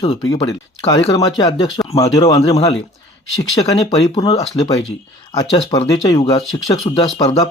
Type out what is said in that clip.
उपयोगी पडेल. कार्यक्रमाचे अध्यक्ष महादेवराव आंद्रे म्हणाले, शिक्षकाने परिपूर्ण असले पाहिजे. आजच्या स्पर्धेच्या युगात शिक्षकसुद्धा स्पर्धा.